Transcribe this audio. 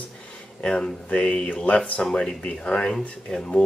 and they left somebody behind and moved.